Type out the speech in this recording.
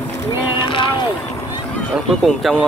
Cuối cùng trong.